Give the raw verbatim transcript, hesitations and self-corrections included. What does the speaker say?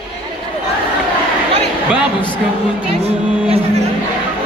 Babuska hotu.